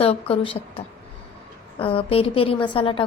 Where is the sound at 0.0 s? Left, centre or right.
Left.